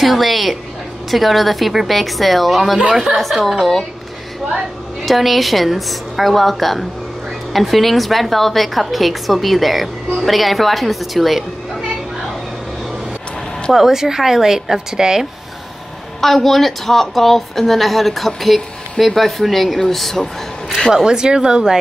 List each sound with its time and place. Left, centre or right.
0.0 s a woman's voice: centre
2.9 s speech: centre
3.4 s a woman's voice: centre
5.0 s a woman's voice: centre
13.7 s speech: centre
16.2 s a woman's voice: centre
20.9 s speech: centre